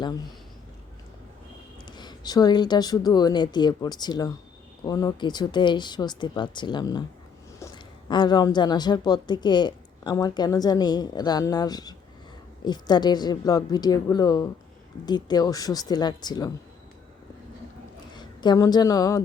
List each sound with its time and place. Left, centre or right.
1.8 s a woman's voice: centre
18.1 s a woman's voice: centre